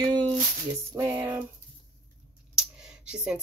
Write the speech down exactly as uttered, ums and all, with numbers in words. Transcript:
Yes, ma'am. She sent.